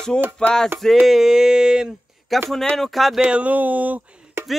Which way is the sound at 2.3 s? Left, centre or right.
Centre.